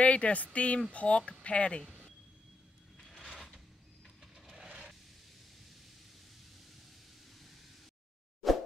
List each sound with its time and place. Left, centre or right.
0.0 s speech: left
8.4 s plop: centre